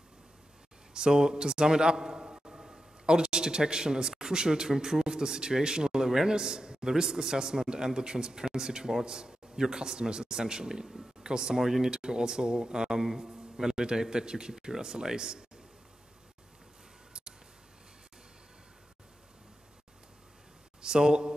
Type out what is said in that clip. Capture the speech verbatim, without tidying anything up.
So to sum it up, outage detection is crucial to improve the situational awareness, the risk assessment, and the transparency towards your customers, essentially, because somehow you need to also um, validate that you keep your S L As. So